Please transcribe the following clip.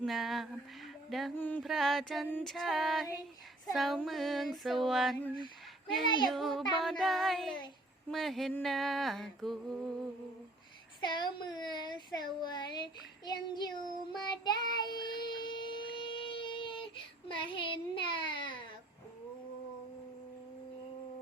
งาม ดังพระจันทร์ฉายสาวเมืองสวรรค์ ยังอยู่บ่ได้ เมื่อเห็นหน้ากู สาวเมืองสวรรค์ยังอยู่มาได้ มาเห็นหน้ากู